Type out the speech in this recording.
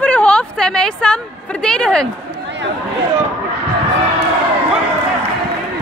Voor je hoofd, hè, Meisam. Verdedigen.